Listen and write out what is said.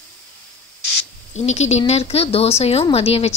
இன்றைக்கி டின்னருக்கு தோசையும் மதியம் வச்ச.